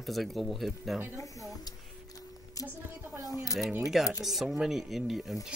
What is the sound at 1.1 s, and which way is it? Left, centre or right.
Speech, left.